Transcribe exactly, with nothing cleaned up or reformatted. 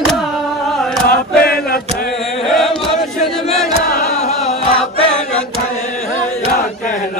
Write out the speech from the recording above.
आपे लथे मुर्शिद मेरा आपे लथे या कहना।